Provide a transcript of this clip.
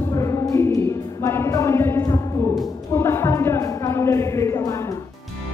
Superbook ini. Mari kita menjadi satu. Ku tak pandang kamu dari gereja mana.